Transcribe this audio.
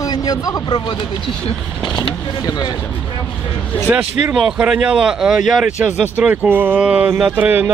Ні одного проводити чи що? Ця ж фірма охороняла Ярича застройку на